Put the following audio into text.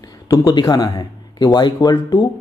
तुमको दिखाना है कि y equal to